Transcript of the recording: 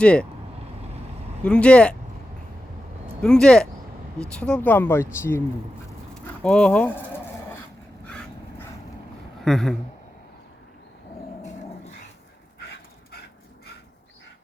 누룽지, 누룽지, 누룽지. 이 쳐다도 안 봐, 이 이름. 어허.